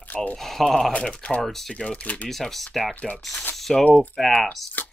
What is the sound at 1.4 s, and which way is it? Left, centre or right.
Speech, centre.